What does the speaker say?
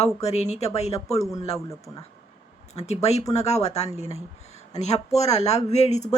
गावकऱ्यांनी त्या बाईला पळवून लावलं पुन्हा आणि ती बाई पुन्हा गावात आणली नाही. आणि ह्या पोराला वेळीच.